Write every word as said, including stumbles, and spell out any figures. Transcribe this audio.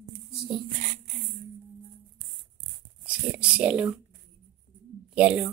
See? See, it's yellow. Yellow.